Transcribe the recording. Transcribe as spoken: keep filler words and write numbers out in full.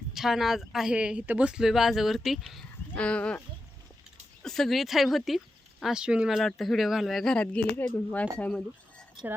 छान आज आहे, इथं बसलोय बाजावरती. अं, सगळीच आहे होती. अश्विनी मला वाटतं व्हिडिओ घालवाय घरात गेली काय तुम्ही वायफायमध्ये. तर.